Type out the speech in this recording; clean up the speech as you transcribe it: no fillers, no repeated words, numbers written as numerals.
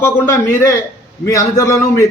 తప్పకుండా మీరే మీ అనుచరులను మీ